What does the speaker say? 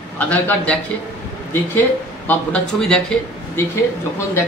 আধার card দেখে দেখে বা ভোটার ছবি দেখে দেখে যখন দেখে।